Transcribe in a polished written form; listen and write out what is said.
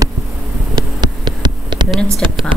Unit step function.